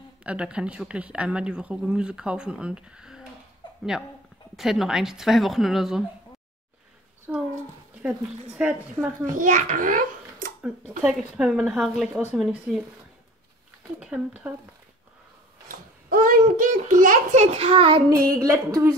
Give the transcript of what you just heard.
Also da kann ich wirklich einmal die Woche Gemüse kaufen und ja, es hält noch eigentlich 2 Wochen oder so. So, ich werde mich jetzt fertig machen. Ja. Und ich zeige euch mal, wie meine Haare gleich aussehen, wenn ich sie gekämmt habe. Und geglättet hat. Nee, glätten tue ich.